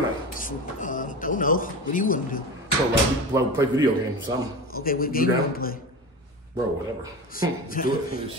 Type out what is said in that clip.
Don't know. What do you want to do? Bro, like, we play video games or something. Okay, what game you want to play? Bro, whatever. Do it.